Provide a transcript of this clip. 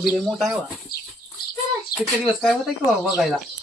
बिले मोठा आहे वा. किती दिवस काय होतं किंवा बघायला.